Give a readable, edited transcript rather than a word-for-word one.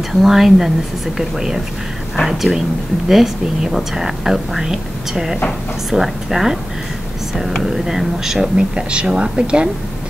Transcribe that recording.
To line, then this is a good way of doing this, being able to outline, to select that. So then we'll make that show up again.